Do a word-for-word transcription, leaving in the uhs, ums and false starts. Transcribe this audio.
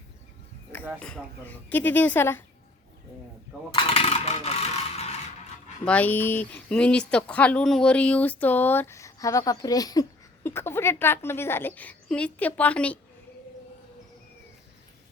असं काम करावं. किती दिवसाला? लागतं. कवा खाऊन करावं लागतं. बाई, मी नुसतं खालून वर येऊस तर हा बघा फ्रेंड, कपडे टाकणं बी झाले, नुसते पाणी.